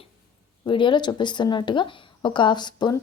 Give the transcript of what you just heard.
వీడియోలో చూపిస్తున్నట్టుగా ఒక హాఫ్ స్పూన్.